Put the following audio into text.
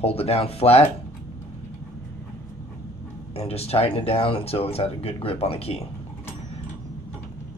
Hold it down flat and just tighten it down until it's got a good grip on the key.